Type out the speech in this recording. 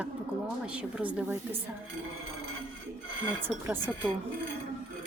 Поклала, щоб роздивитися на цю красоту.